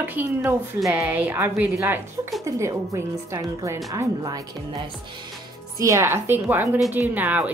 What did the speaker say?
Looking lovely. I really like, look at the little wings dangling. I'm liking this. So yeah, I think what I'm going to do now